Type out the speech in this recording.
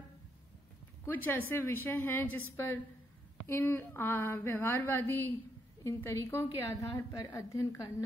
कुछ ऐसे विषय हैं जिस पर इन व्यवहारवादी इन तरीकों के आधार पर अध्ययन करना।